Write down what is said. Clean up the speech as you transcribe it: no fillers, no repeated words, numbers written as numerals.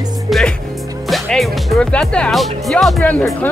Hey, was that the out? Y'all ran the